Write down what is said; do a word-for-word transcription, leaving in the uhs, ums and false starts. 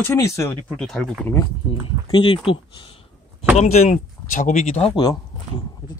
재미있어요. 리플도 달고 그러면 음, 굉장히 또 보람된 작업이기도 하고요. 어, 어쨌든.